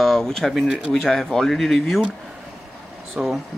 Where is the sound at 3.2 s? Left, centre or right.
Centre.